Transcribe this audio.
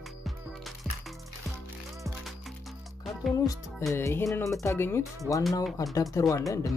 ካርቶን ውስጥ ይሄንን ነው የምታገኙት። ዋናው adapter ኡ አለ።